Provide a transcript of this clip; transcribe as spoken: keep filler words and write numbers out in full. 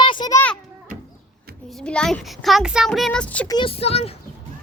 Başladı. Yüzbillahi. Kanka sen buraya nasıl çıkıyorsun?